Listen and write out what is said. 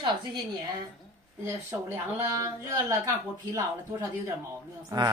少这些年，手凉了、热了，干活疲劳了，多少得有点毛病。